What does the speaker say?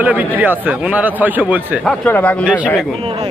হলে বিক্রি আছে, ওনারা 600 বলছে। 700 টাকা বেগুন। দেশি বেগুন।